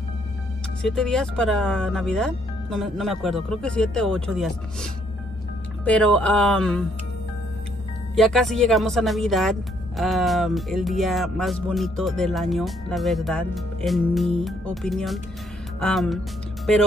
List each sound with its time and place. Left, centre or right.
0.8 s speech: centre
5.9 s speech: centre
8.2 s speech: centre